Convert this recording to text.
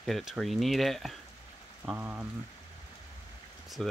Get it to where you need it. So